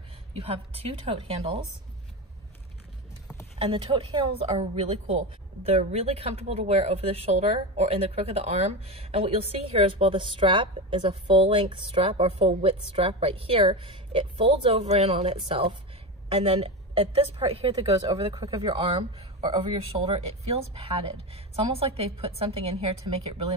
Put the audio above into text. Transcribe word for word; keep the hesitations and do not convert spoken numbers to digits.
You have two tote handles, and the tote handles are really cool. They're really comfortable to wear over the shoulder or in the crook of the arm. And what you'll see here is while the strap is a full length strap or full width strap right here, it folds over in on itself. And then at this part here that goes over the crook of your arm or over your shoulder, it feels padded. It's almost like they've put something in here to make it really